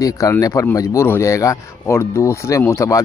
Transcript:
करने पर मजबूर हो जाएगा और दूसरे मुतबादिल।